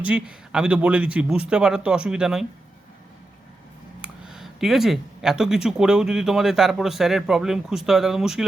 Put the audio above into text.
আমি তো বলে দিচ্ছি, বুঝতে পারার তো অসুবিধা নয়, ঠিক আছে? এত কিছু করেও যদি তোমাদের তারপরে স্যারের প্রবলেম খুঁজতে হয়, তাহলে মুশকিল।